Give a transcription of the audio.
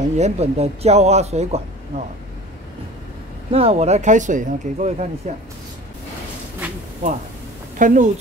原本的浇花水管啊。那我来开水啊，给各位看一下。哇，喷雾。